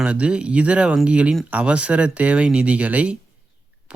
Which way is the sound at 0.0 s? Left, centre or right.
Right.